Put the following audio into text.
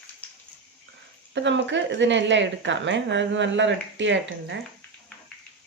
അപ്പം നമുക്ക് ഇതിനെല്ലാം എടുക്കാമേ. അതായത് നല്ല റെഡി ആയിട്ടുണ്ട്.